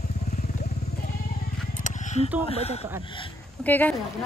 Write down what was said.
Untung aku buat cakapan. Oke guys.